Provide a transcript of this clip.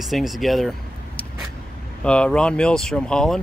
Things together. Ron Mills from Holland.